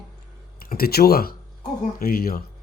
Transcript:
Ти чула? Кого? І я.